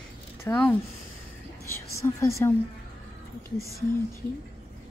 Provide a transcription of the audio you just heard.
Então, deixa eu só fazer um pouquinho aqui.